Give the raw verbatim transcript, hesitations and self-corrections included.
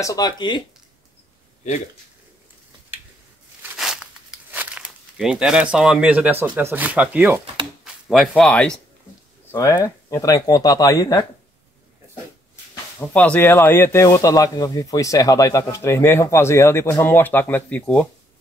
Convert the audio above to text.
Essa daqui. Chega. Quem interessar uma mesa dessa, dessa bicha aqui, ó, nós faz. Só é entrar em contato aí, né? Vamos fazer ela aí, tem outra lá que foi serrada aí, tá com os três meses. Vamos fazer ela, depois vamos mostrar como é que ficou.